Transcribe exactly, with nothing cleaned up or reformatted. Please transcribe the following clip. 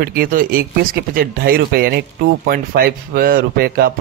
की तो एक पीस के पीछे ढाई रुपए यानी two point five रुपए का।